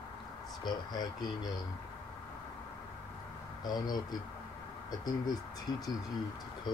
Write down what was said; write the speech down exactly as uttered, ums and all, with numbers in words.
It's about hacking, and I don't know if it, I think this teaches you to code.